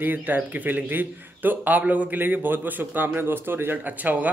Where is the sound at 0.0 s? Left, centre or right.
Right.